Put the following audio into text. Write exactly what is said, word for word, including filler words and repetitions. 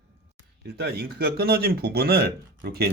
일단 잉크가 끊어진 부분을 이렇게.